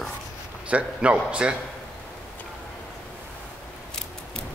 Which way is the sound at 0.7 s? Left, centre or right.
Right.